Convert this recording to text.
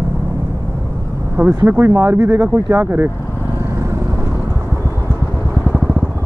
अब इसमें कोई मार भी देगा, कोई क्या करे।